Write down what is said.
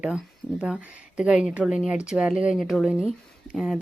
കേട്ടോ. ഇപ്പോൾ ഇത് കഴിഞ്ഞിട്ടുള്ളൂ, ഇനി അടിച്ചു വാരൽ കഴിഞ്ഞിട്ടുള്ളൂ. ഇനി.